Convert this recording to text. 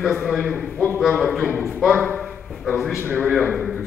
Остановил. Вот удар локтем будет в пах, различными вариантами. То есть